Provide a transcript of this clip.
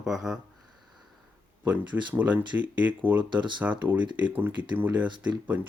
पहा, 25 मुलांची एक ओळ तर 7 ओळीत एकूण किती मुले असतील?